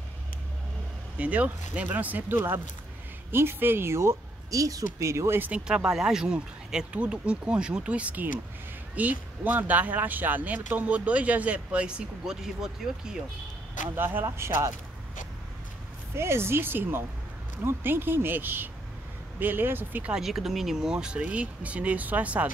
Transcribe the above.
Entendeu? Lembrando sempre do lábio inferior e superior, eles têm que trabalhar junto. É tudo um conjunto, um esquema. E o andar relaxado. Lembra? Tomou 2 diazepam e 5 gotas de Rivotril aqui, ó. Andar relaxado. Fez isso, irmão. Não tem quem mexe. Beleza? Fica a dica do mini monstro aí. Ensinei só essa.